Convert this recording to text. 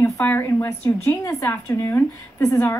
A fire in West Eugene this afternoon. This is our